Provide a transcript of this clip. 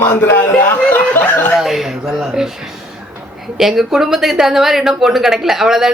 அதெல்லாம் இல்லை, அதெல்லாம் இல்லை. எங்க குடும்பத்துக்கு தகுந்த மாதிரி இன்னும் பொண்ணு கிடைக்கல, அவ்வளவுதான்.